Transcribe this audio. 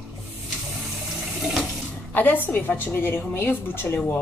Adesso vi faccio vedere come io sbuccio le uova.